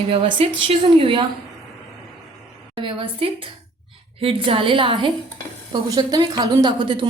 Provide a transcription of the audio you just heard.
व्यवस्थित शिजून घेऊया. व्यवस्थित हीट झालेला आहे, बघू शकता. मी खालून दाखवते तुम्हाला.